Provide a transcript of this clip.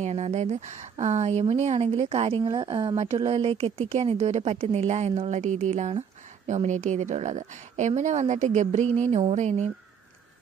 അതായത് യമുനയാണെങ്കിൽ കാര്യങ്ങൾ മറ്റുള്ളവരിലേക്ക് എത്തിക്കാൻ ഇതുവരെ പറ്റുന്നില്ല എന്നുള്ള രീതിയിലാണ് നോമിനേറ്റ് ചെയ്തിട്ടുള്ളത്. യമുന വന്നിട്ട് ഗബ്രീനെയും നോറേനെയും.